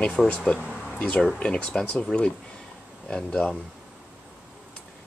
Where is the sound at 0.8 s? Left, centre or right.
Left.